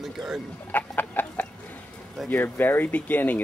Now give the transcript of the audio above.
The garden. Your very beginning.